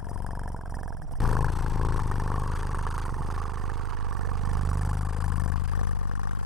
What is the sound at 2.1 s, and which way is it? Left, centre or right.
Vehicle, centre.